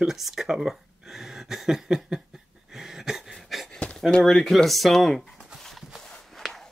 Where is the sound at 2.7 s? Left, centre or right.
Centre.